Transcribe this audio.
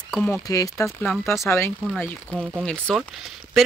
Como que estas plantas abren con el sol. Pero